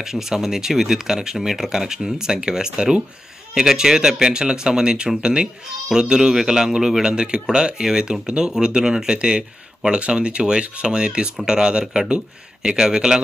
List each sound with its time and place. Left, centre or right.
0.0 s a man's voice: centre